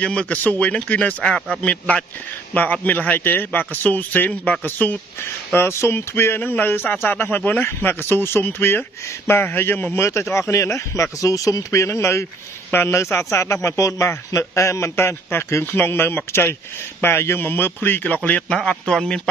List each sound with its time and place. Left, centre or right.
0.0 s a man's voice: left
5.2 s speech: left
9.9 s a man's voice: left
18.5 s a man's voice: centre